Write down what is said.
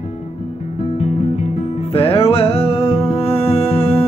Farewell.